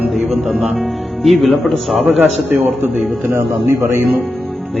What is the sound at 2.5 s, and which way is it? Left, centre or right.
Speech, right.